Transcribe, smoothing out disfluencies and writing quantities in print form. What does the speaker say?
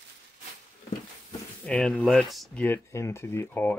And let's get into the all